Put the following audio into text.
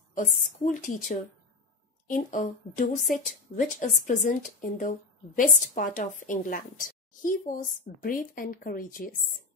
a school teacher in a Dorset which is present in the west part of England. He was brave and courageous.